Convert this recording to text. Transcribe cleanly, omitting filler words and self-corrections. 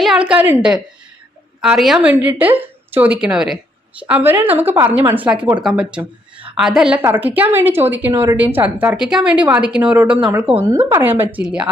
ആൾക്കാരുണ്ട് അറിയാൻ വേണ്ടിയിട്ട് ചോദിക്കണവർ, അവരെ നമുക്ക് പറഞ്ഞ് മനസ്സിലാക്കി കൊടുക്കാൻ പറ്റും. അതല്ല തർക്കിക്കാൻ വേണ്ടി ചോദിക്കുന്നവരുടെയും തർക്കിക്കാൻ വേണ്ടി വാദിക്കുന്നവരോടും നമ്മൾക്ക് ഒന്നും പറയാൻ പറ്റില്ല.